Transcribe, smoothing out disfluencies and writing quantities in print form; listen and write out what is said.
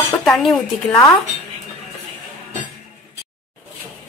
தண்ணி ஊற்றிக்கலாம்.